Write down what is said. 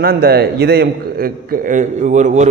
இந்த இதயம் ஒரு ஒரு.